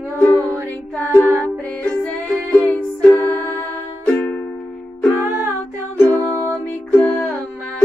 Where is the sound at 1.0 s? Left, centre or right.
Left.